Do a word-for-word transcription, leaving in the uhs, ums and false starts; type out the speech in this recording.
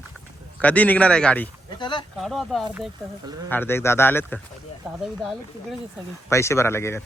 कधी निघणार आहे गाडी? काढू आता अर्धा एक तासात. अर्धे एक. दादा आलेत का? दादा बिदा आले, तिकडेच आहेत सगळे. पैसे भरायला गेलेत.